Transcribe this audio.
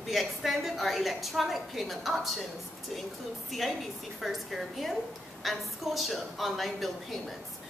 We extended our electronic payment options to include CIBC FirstCaribbean and Scotia online bill payments.